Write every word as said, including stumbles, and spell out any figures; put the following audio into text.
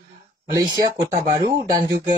Malaysia, Kota Bharu dan juga.